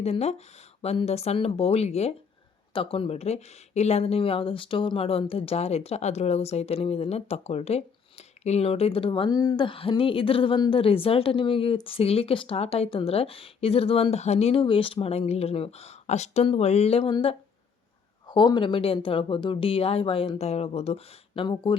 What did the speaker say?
ಇದನ್ನು ಒಂದು ಸಣ್ಣ ಬೌಲ್ಗೆ ತಗೊಂಡ್ಬಿಡ್ರಿ. ಇಲ್ಲಾಂದ್ರೆ ನೀವು ಯಾವುದಾದ್ರು ಸ್ಟೋರ್ ಮಾಡುವಂಥ ಜಾರ್ ಇದ್ದರೆ ಅದರೊಳಗೂ ಸಹಿತ ನೀವು ಇದನ್ನು ತಗೊಳ್ರಿ. ಇಲ್ಲಿ ನೋಡಿರಿ, ಇದ್ರದ್ದು ಒಂದು ಹನಿ, ಇದ್ರದ್ದು ಒಂದು ರಿಸಲ್ಟ್ ನಿಮಗೆ ಸಿಗಲಿಕ್ಕೆ ಸ್ಟಾರ್ಟ್ ಆಯ್ತಂದ್ರೆ ಇದ್ರದ್ದು ಒಂದು ಹನಿನೂ ವೇಸ್ಟ್ ಮಾಡೋಂಗಿಲ್ಲ ರೀ ನೀವು. ಅಷ್ಟೊಂದು ಒಳ್ಳೆ ಒಂದು ಹೋಮ್ ರೆಮಿಡಿ ಅಂತ ಹೇಳ್ಬೋದು, DIY ಅಂತ ಹೇಳ್ಬೋದು. ನಮ್ಮ.